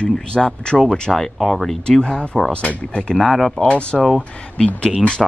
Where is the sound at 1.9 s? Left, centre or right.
Left.